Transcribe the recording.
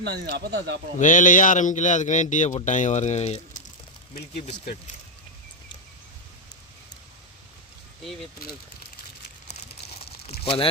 அப்பதான் சாப்பிடுவோம். வேலையே ஆரம்பிக்கல, அதுக்குன்னே டீயை போட்டாங்க பாருங்க இவங்க. Milky biscuit. Tea with milk. இப்போ தான்.